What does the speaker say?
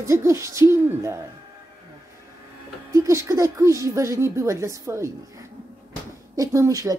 Bardzo gościnna. Tylko szkoda kuźwa, że nie była dla swoich. Jak mamuśla.